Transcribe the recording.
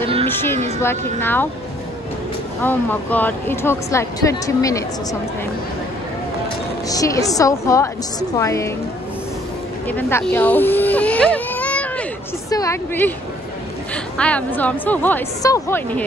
The machine is working now. Oh my god, it takes like 20 minutes or something. She is so hot and she's crying. Even that girl. She's so angry. I am as well. I'm so hot. It's so hot in here.